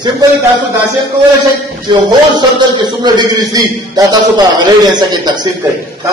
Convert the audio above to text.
Simply تاسو داسې هم کولی شئ چې whole circle کې څومره degrees دي، دا تاسو په هغه radius کې تقسیم کړئ.